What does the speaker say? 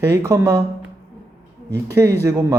K, 2K 제곱.